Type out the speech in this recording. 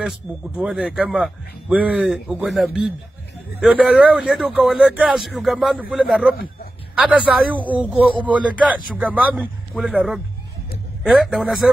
Facebook tuone kama wewe uko na bibi. Na wewe ulienda ukaolekea sugar mami kule Nairobi. Hata saa hii uko umeolekea sugar mami kule Nairobi. Na unasema.